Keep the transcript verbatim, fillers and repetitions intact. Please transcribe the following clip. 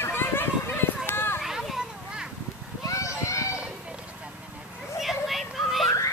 Get away from me!